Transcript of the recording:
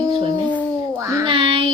สวยไหม นี่ไง